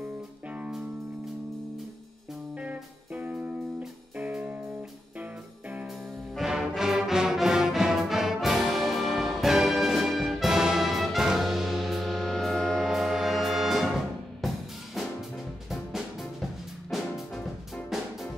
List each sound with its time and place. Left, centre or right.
2.6 s music: centre
6.3 s music: centre